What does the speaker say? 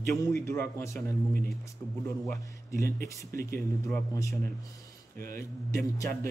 Jëmmuy droit constitutionnel mu ngi nii, parce que bu doon wax di leen expliquer le droit constitutionnel, dem Tchad.